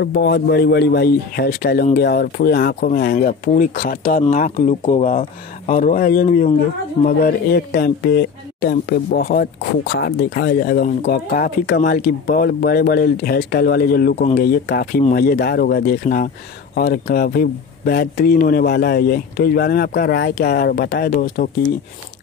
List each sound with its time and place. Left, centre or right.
0.0 s speech: left